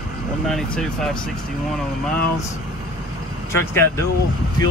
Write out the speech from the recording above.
192,561 on the miles. Truck's got dual fuel.